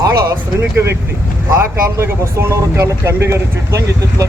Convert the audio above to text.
ಭಾಳ ಶ್ರಮಿಕ ವ್ಯಕ್ತಿ. ಆ ಕಾಲದಾಗ ಬಸವಣ್ಣವ್ರ ಕಾಲಕ್ಕೆ ಅಂಬಿಗರ ಚಿಟ್ಟಂಗೆ ಇತ್ತಿತ್ತಲಾಗ.